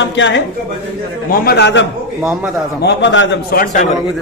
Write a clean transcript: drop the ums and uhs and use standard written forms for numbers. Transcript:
नाम क्या है? मोहम्मद आजम। मोहम्मद आजम। मोहम्मद आजम, स्वान टावर।